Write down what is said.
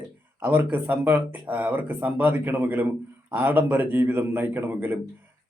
അവർക്ക് സമ്പാദിക്കണമെങ്കിലും ആഡംബര ജീവിതം നയിക്കണമെങ്കിലും.